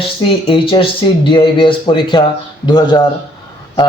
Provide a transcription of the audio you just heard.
HSC DIBS পরীক্ষা 2000।